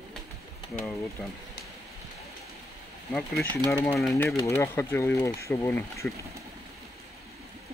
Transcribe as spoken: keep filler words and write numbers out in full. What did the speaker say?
Да, вот он. На крыше нормально не было. Я хотел его, чтобы он чуть.